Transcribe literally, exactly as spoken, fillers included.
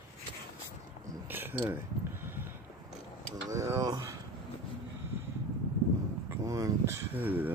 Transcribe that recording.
Okay. Now I'm going to.